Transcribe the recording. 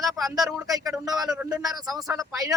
దాదాపు అందరూ కూడా ఇక్కడ ఉన్న వాళ్ళు 2.5 సంవత్సరాల పైన.